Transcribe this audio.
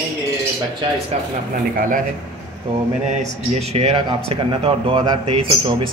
ये बच्चा इसका अपना अपना निकाला है, तो मैंने ये शेयर आपसे करना था और 2023 और 24।